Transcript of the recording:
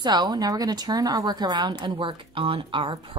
So now we're going to turn our work around and work on our